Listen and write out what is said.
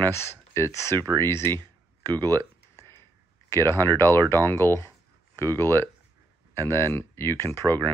It's super easy. Google it. Get a $100 dongle. Google it. And then you can program.